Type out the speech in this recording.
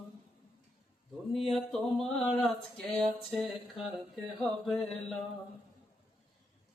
দুনিয়া তোমার আজকে আছে, কালকে হবে লয়।